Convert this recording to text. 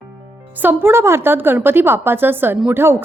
संपूर्ण भारतात गणपती बाप्पाचा सण मोठ्या.